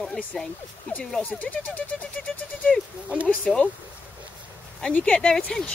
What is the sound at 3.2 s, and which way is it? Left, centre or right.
Speech, left.